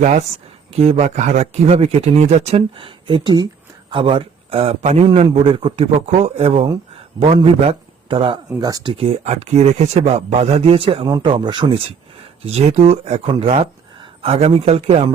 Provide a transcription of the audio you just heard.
গাছ কে বা কাহারা কিভাবে কেটে নিয়ে যাচ্ছেন, এটি আবার পানি উন্নয়ন বোর্ডের কর্তৃপক্ষ এবং বন বিভাগ তারা গাছটিকে আটকিয়ে রেখেছে বা বাধা দিয়েছে, এমনটাও আমরা শুনেছি। যেহেতু এখন রাত, আগামীকালকে আমরা।